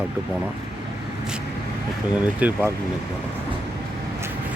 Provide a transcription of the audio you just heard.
சாப்பிட்டு போனோம். இப்போ இங்கே நிறுத்தி பார்க் பண்ணியிருக்கோம்.